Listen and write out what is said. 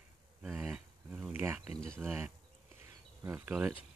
There, a little gap in just there where I've got it.